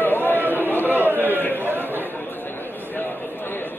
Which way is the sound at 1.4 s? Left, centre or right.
Left.